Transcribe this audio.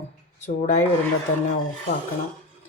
ചൂടായി വരുമ്പോൾ തന്നെ ഓഫാക്കണം.